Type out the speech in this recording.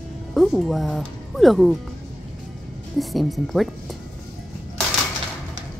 Ooh, a hula hoop. This seems important.